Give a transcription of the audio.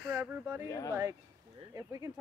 For everybody. Yeah. Like, if we can.